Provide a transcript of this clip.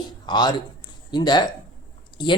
6. இந்த